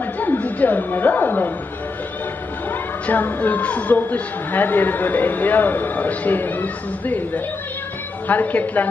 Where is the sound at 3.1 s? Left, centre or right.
Left.